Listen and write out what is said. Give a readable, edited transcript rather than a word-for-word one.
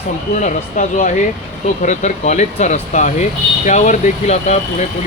संपूर्ण रस्ता जो आहे तो खरं तर कॉलेजचा रस्ता आहे, त्यावर देखील आता पुणे पोलीस.